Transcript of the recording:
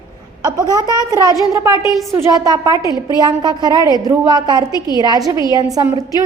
अपघातात राजेंद्र पाटील, सुजाता पाटील, प्रियांका खराडे, ध्रुवा कार्तिकी, राजवी यांचा मृत्यू.